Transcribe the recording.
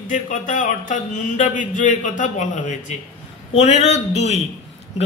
কথা অর্থাৎ মুন্ডা বিদ্রোহের কথা বলা হয়েছে। 15-2।